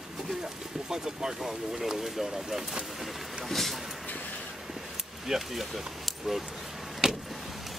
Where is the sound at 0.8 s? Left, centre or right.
Centre.